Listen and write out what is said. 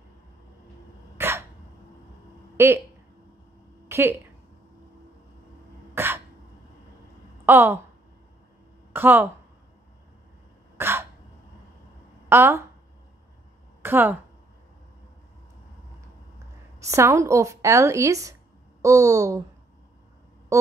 K, I, K, K, O, K, K, A, K. Sound of L is L.